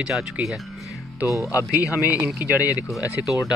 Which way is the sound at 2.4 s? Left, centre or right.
Right.